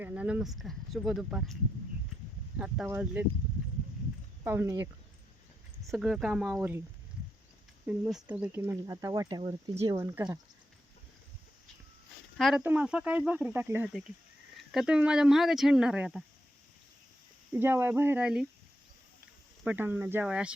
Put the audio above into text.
सगळ्यांना नमस्कार, शुभ दुपार. आत्ता वाजले 12:45. सगळं काम आवरलं. मी मस्तपैकी म्हणलं आता वाट्यावरती जेवण करा. अरे तुम्हाला सकाळीच भाकरी टाकल्या होत्या की, का तुम्ही माझ्या मागं छेडणार आहे? आता जेवाय बाहेर आली पटांगणा जेवाय. अशी.